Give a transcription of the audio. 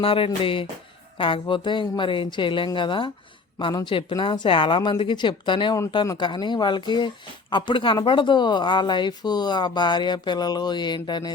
ఉన్నారండి. కాకపోతే ఇంక మరి ఏం చేయలేం కదా. మనం చెప్పినా చాలామందికి చెప్తానే ఉంటాను, కానీ వాళ్ళకి అప్పుడు కనబడదు ఆ లైఫ్, ఆ భార్య పిల్లలు ఏంటనేది.